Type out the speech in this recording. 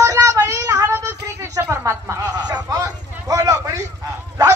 थोरला बळी, लहान तो श्रीकृष्ण परमात्मा. शाबास, थोरला बळी.